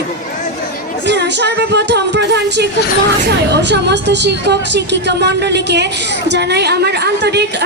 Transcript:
সর্বপ্রথম প্রধান শিক্ষক মহাশয় ও সমস্ত শিক্ষক শিক্ষিকা মণ্ডলীকে জানাই আমার আন্তরিক।